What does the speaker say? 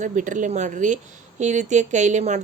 ಬಿಟ್ರಲ್ಲೇ ಮಾಡಿರಿ. ಈ ರೀತಿ ಕೈಲೇ ಮಾಡಿ.